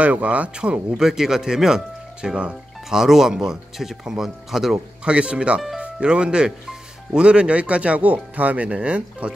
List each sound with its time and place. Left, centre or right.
0.0 s speech: right
0.6 s speech: right
1.0 s speech: centre
2.2 s speech: right
2.9 s speech: centre
5.0 s speech: right